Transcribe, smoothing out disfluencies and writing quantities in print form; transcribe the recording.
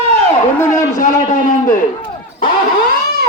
2 నిమిషాల టైం ఉంది. ఆహా!